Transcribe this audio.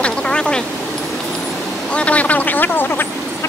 Cảnh cái phố Trung Hòa. Camera quay điện thoại.